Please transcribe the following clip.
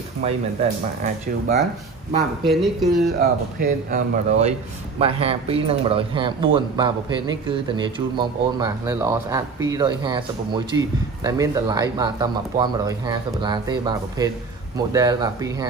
ថ្មីមែនតើបាទអាចជឿបានបាទប្រភេទនេះគឺប្រភេទ100បាទ52និង154បាទប្រភេទនេះគឺធានាជូនបងប្អូនបាទនៅល្អស្អាត 256G ដែលមានតម្លៃបាទតែ1150ដុល្លារទេបាទប្រភេទ model បាទ។